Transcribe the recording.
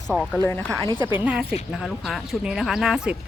ศอกกันเลยนะคะ อันนี้จะเป็นหน้า10นะคะ ลูกค้าชุดนี้นะคะหน้า10